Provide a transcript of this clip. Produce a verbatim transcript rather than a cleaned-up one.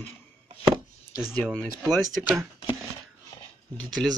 Сделано из пластика. Детализация.